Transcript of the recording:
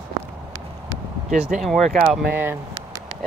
Just didn't work out, man.